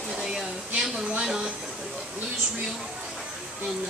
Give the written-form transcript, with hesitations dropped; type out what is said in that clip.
With a Gambler Whynot, Lew's reel, and